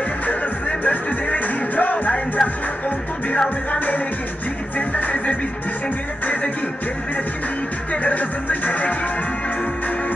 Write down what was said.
Кыргызым өчтү дебегин, дайым жакшылыкка умтул, бир алдыга элегин. Жигит, сен да сезе бил, ишен келет кезегиң, желбиреткин бийиктикке кыргызымдын желегин.